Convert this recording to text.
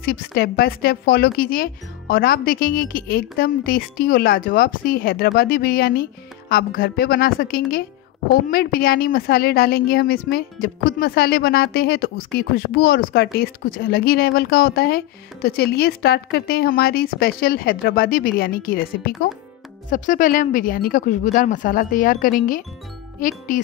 सिर्फ step by step follow कीजिए और आप देखेंगे कि एकदम टेस्टी और लाजवाब सी हैदराबादी बिरयानी आप घर पे बना सकेंगे। होममेड बिरयानी मसाले डालेंगे हम इसमें। जब खुद मसाले बनाते हैं तो उसकी खुशबू और उसका टेस्ट कुछ अलग ही लेवल का होता है। तो चलिए स्टार्ट करते हैं हमारी स्पेशल हैदराबादी बिरयानी की रेसिपी को। सबसे पहले हम बिरयानी का खुशबूदार मसाला तैयार करेंगे। 1 टी।